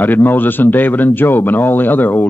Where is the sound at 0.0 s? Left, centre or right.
Left.